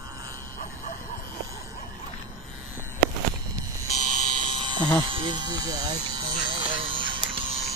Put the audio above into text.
Aha.